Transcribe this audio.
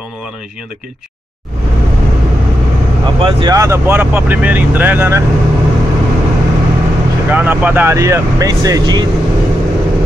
No laranjinha daquele tipo. Rapaziada, bora pra primeira entrega, né? Chegar na padaria bem cedinho.